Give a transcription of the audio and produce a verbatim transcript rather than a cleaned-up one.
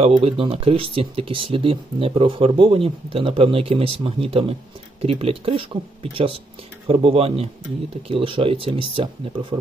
Видно на кришці такі сліди не профарбовані, де, напевно, якимись магнітами кріплять кришку під час фарбування, і такі лишаються місця не профарбовані.